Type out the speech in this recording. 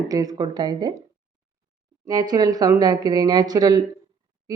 ತಿಳಿಸ್ಕೊಡ್ತಾ ಇದ್ದೆ. Natural sound ಹಾಕಿದರೆ ನ್ಯಾಚುರಲ್.